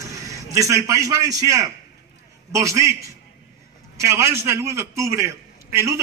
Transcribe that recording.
Des del País Valencià vos dic que abans de l'1 d'octubre, l'1.